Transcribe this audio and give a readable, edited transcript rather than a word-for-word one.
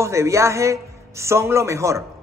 De viaje son lo mejor.